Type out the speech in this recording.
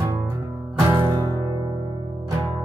(no speech)